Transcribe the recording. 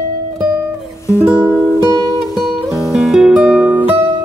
(no speech)